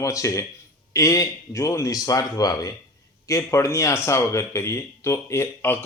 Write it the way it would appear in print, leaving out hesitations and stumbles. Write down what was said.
છે એ જો નિસ્વાર્થ ભાવે કે ફળની આશા વગર કરીએ તો એ.